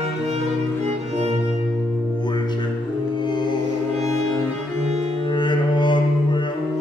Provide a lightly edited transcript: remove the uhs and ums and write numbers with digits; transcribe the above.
Dulce.